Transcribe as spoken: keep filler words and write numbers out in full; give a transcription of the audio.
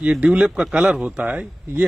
ये ड्यूलेप का कलर होता है, ये।